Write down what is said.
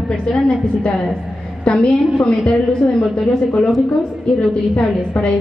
Personas necesitadas. También fomentar el uso de envoltorios ecológicos y reutilizables para